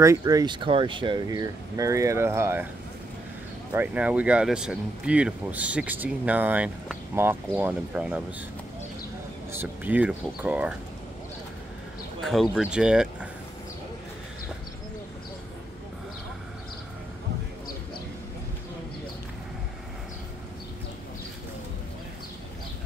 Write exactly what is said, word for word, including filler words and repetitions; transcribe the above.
Great Race Car Show here, Marietta, Ohio. Right now we got this beautiful sixty-nine Mach one in front of us. It's a beautiful car. Cobra Jet.